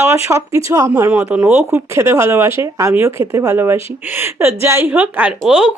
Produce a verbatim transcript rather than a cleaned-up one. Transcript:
সব কিছু আমার মতন, ও খুব খেতে ভালোবাসে, আমিও খেতে ভালোবাসি। তো যাই হোক, আর ও।